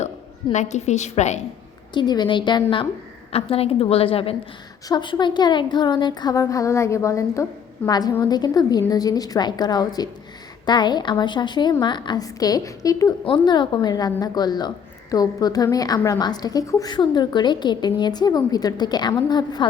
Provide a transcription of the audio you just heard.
নাকি fish fry, কি দিবেন এইটার নাম? আপনারা কিন্তু বলে যাবেন। সবসময় কি আর এক ধরনের খাবার ভালো লাগে বলেন তো? মাঝে মধ্যে কিন্তু ভিন্ন জিনিস ট্রাই করা উচিত। তাই আমার শাশুড়ি মা আজকে একটু অন্য রকমের রান্না করলো। তো প্রথমে আমরা মাছটাকে খুব সুন্দর করে কেটে নিয়েছি এবং ভিতর থেকে এমনভাবে।